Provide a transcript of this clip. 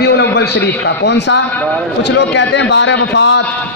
अव्वल शरीफ का। कौन सा? कुछ लोग कहते हैं 12 वफात।